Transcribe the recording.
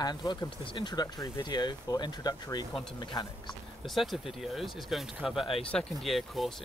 And welcome to this introductory video for Introductory Quantum Mechanics. The set of videos is going to cover a second year course.